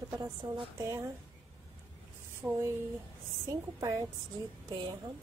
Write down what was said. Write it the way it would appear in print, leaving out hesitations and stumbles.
Preparação da terra foi 5 partes de terra.